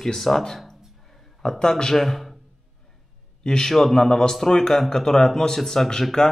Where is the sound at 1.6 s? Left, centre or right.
Centre.